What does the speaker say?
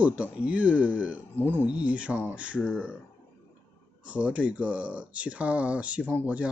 就等于某种意义上是和这个其他西方国家。